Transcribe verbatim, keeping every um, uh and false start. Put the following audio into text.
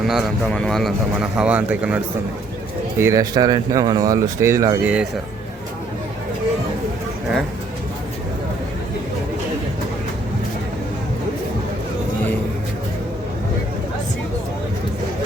ఉన్నారంతా మన వాళ్ళంతా, మన హవా అంతా ఇక్కడ నడుస్తుంది. ఈ రెస్టారెంట్నే మన వాళ్ళు స్టేజ్ లాగా చేసేసారు. ఆ? ఈ-.